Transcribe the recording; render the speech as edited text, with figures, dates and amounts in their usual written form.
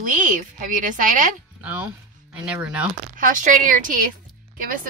Leave. Have you decided? No, I never know. How straight are your teeth? Give us a